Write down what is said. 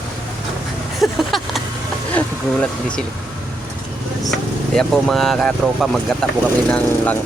Gulat di sila. Kaya po mga katropa, maggata po kami ng langka.